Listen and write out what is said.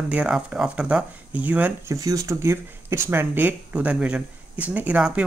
There after the UN refuse to give its mandate to the invasion. इसने Iraq पे।